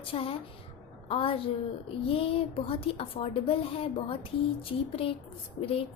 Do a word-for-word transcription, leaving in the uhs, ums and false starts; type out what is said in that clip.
अच्छा है और ये बहुत ही अफोर्डेबल है, बहुत ही cheap rate rate.